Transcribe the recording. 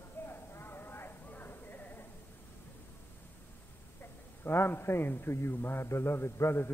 So I'm saying to you, my beloved brothers